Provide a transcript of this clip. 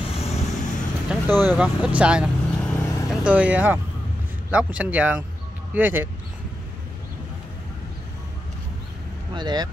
Trắng tươi rồi con, ít xài nè. Trắng tươi không? Lóc xanh vàng, ghê thiệt. Mà đẹp.